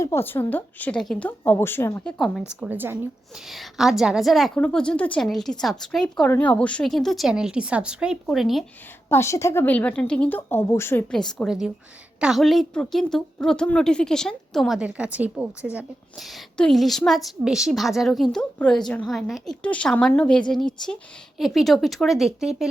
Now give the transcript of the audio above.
পছন্দ সেটা কিন্তু অবশ্যই আমাকে কমেন্টস করে জানিও। আর যারা যারা এখনও পর্যন্ত চ্যানেলটি সাবস্ক্রাইব করোনি, অবশ্যই কিন্তু চ্যানেলটি সাবস্ক্রাইব করে নিয়ে পাশে থাকা বেল বাটনটি কিন্তু অবশ্যই প্রেস করে দিও, তাহলেই কিন্তু প্রথম নোটিফিকেশান তোমাদের কাছেই পৌঁছে যাবে। তো ইলিশ মাছ বেশি ভাজারও কিন্তু প্রয়োজন হয় না, একটু সামান্য ভেজে নিচ্ছি, এপিট ওপিট করে দেখতেই পেলে।